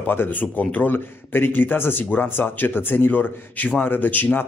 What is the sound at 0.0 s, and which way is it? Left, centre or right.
Speech, left.